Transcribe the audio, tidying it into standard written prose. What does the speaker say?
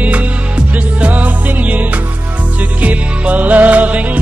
Do something new to keep our loving.